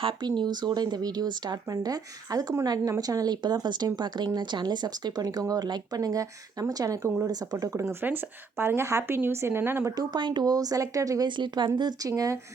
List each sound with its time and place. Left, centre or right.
0.2 s speech: right
1.7 s speech: right
8.0 s speech: right
9.9 s speech: right
11.8 s speech: right
12.1 s speech: right